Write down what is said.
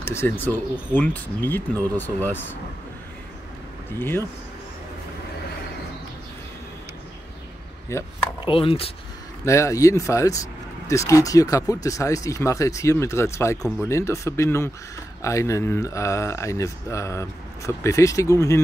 Das sind so Rundnieten oder sowas. Die hier. Ja, und naja, jedenfalls, das geht hier kaputt. Das heißt, ich mache jetzt hier mit einer Zwei-Komponenten-Verbindung eine Befestigung hin.